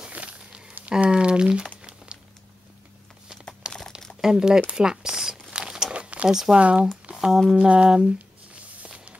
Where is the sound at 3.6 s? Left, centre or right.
Centre.